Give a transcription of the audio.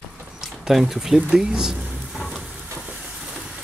Time to flip these.